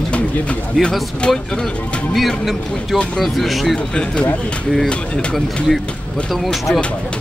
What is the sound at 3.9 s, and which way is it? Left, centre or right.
Speech, left.